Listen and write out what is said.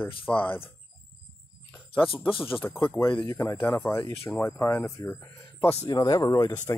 There's five. So this is just a quick way that you can identify eastern white pine if you're, plus, you know, they have a really distinct